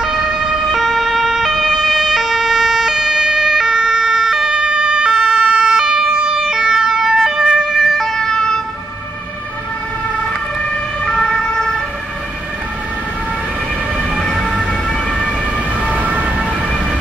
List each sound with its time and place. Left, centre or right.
0.0 s ambulance: centre
11.1 s ambulance: centre
15.9 s emergency vehicle: right